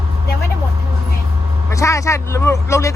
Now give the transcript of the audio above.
ยังไม่ได้หมดเทอมไง ไม่ใช่ใช่โรงเรียน